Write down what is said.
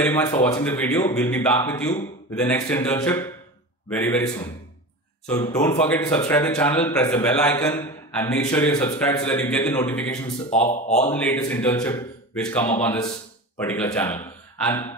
Very much for watching the video. We'll be back with you with the next internship very, very soon. So don't forget to subscribe the channel, press the bell icon, and make sure you subscribe so that you get the notifications of all the latest internship which come up on this particular channel. And